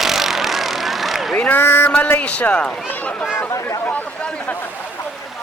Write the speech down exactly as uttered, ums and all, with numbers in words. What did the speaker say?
Winner, Malaysia.